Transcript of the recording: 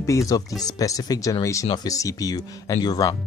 Based off the specific generation of your CPU and your RAM.